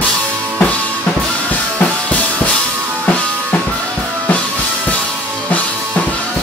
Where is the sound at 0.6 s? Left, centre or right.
Left.